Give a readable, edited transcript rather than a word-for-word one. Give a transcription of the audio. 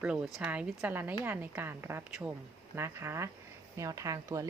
ปรดใช้วิจารณญาณในการรับชมนะคะ แนวทางตัว